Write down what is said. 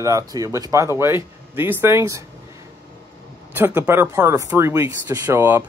Out to you, which, by the way, these things took the better part of 3 weeks to show up.